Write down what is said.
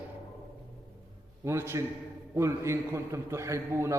Onun için Kul in kuntum tuhibbun.